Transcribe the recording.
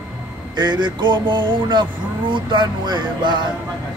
Eres como una fruta nueva.